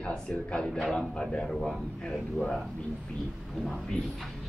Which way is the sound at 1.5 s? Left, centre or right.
Centre.